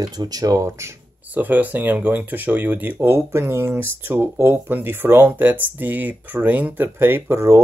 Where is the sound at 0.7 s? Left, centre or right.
Right.